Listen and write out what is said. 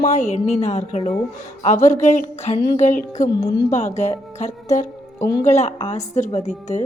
எண்ணினார்களோ அவர்கள் கண்களுக்கு முன்பாக கர்த்தர் உங்களை ஆசிர்வதித்து.